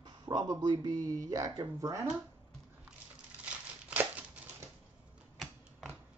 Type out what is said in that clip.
Probably be Jakub Vrana.